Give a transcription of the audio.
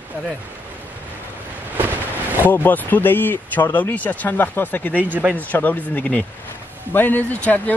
آره. خب باز تو در این چهاردولی از چند وقت هسته که در اینجا بین چهاردولی زندگی نی؟ بین از چهار.